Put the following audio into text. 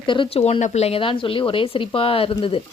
தெரிச்சு ஓடின பிள்ளைங்க தான் சொல்லி ஒரே சிரிப்பாக இருந்தது.